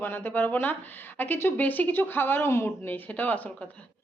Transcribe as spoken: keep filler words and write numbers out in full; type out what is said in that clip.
বানাতে পারবো না, আর কিছু বেশি কিছু খাবারও মুড নেই, সেটাও আসল কথা।